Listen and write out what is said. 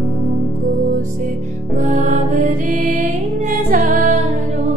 को से बावरे नजारों।